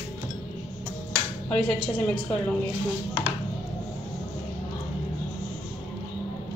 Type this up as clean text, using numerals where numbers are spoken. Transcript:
और इसे अच्छे से मिक्स कर लूँगी इसमें।